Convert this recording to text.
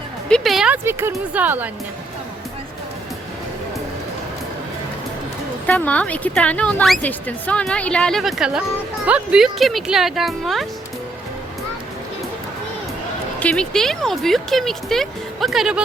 Bir beyaz bir kırmızı al anne. Tamam, iki tane ondan seçtin. Sonra ilerle bakalım. Bak büyük kemiklerden var. Kemik değil mi o? Büyük kemikti. Bak araba.